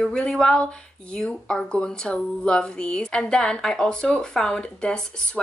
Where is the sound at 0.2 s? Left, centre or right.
Centre.